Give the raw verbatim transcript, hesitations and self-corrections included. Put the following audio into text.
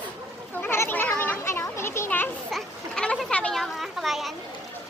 Nakarating na kami ng ano, Pilipinas. Ano masasabi niyo, mga kabayan?